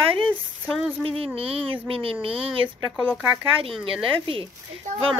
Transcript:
São os menininhos, menininhas, pra colocar a carinha, né, Vi? Então, vamos.